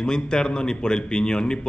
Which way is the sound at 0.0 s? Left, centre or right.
Centre.